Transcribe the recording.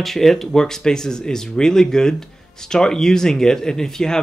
Workspaces is really good. Start using it, and if you have